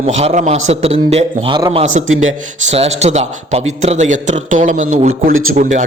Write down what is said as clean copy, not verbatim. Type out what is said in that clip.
മുഹറം മാസത്തിന്റെ ശ്രേഷ്ഠത, പവിത്രത എത്രത്തോളമെന്ന് ഉൾക്കൊള്ളിച്ചുകൊണ്ട്.